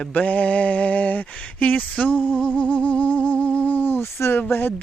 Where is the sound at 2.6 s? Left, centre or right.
Left.